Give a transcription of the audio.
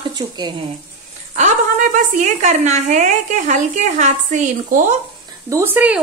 चुके हैं। अब हमें बस ये करना है कि हल्के हाथ से इनको दूसरी